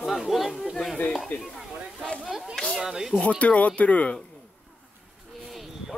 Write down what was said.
上がってる上がってる。